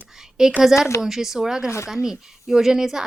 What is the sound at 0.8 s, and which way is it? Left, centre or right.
Speech, left.